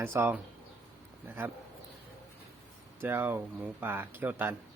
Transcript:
ซอง นะครับ เจ้าหมูป่าเขี้ยวตัน